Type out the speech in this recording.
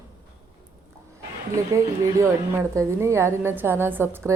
ಇಲ್ಲಿಗೆ ಈ video end ಮಾಡ್ತಾಯಿದ್ದೀನಿ. ಯಾರಿನ್ನ ಚಾನಲ್ ಸಬ್ಸ್ಕ್ರೈಬ್.